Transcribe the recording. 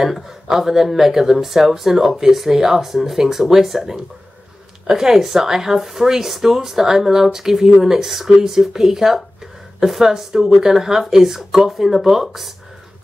Other than Mega themselves and obviously us and the things that we're selling. Okay, so I have three stalls that I'm allowed to give you an exclusive peek at. The first stall we're going to have is Goth in a Box.